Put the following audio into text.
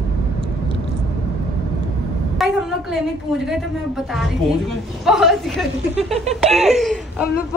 हम लोग क्लिनिक पहुंच गए तो मैं बता रही थी, पहुंच गए हम लोग।